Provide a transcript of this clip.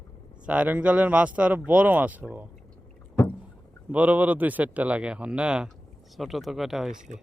চার রং জালের মাছ তো আরো বড় মাছ হবো, বড় বড় দুই চারটা লাগে এখন না, ছোট তো কয়টা হয়েছে।